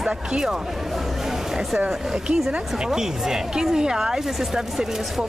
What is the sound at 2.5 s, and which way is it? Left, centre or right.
Speech, centre.